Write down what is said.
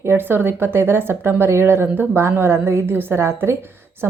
2025ರ September 7ರಂದು ಭಾನುವಾರ, ಅಂದರೆ ಈ ದಿವಸ ರಾತ್ರಿ.